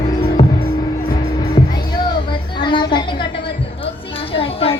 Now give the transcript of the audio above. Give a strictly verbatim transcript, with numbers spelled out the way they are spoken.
అయ్యో వద్దు, నా పిల్లల్ని కొట్టవద్దు. నోక్సీ చెప్పు.